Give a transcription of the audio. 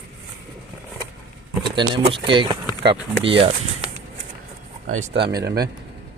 Que tenemos que cambiar. Ahí está, miren, ve.